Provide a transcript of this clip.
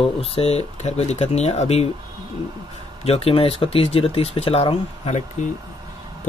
उससे खैर कोई दिक्कत नहीं है। अभी जो कि मैं इसको 30-0-30 पे चला रहा हूँ, हालांकि। तो।